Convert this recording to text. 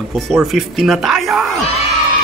Magpo 450 na tayo!